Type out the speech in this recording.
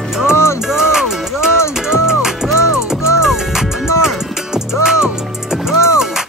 Yun, go! Yun, go! Go! Go! One more! Go! Go!